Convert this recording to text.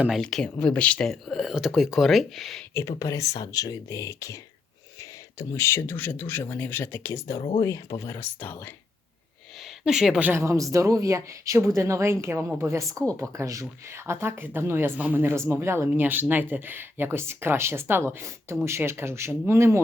Земельки, вибачте, отакої кори і попересаджую деякі. Тому що дуже-дуже вони вже такі здорові, повиростали. Ну що, я бажаю вам здоров'я, що буде новеньке, я вам обов'язково покажу. А так, давно я з вами не розмовляла, мені аж, знаєте, якось краще стало, тому що я ж кажу, що ну не можу.